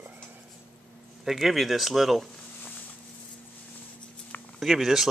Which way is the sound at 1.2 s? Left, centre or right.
Centre.